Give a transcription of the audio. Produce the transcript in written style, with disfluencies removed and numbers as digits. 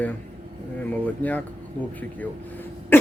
Молодняк хлопчиків.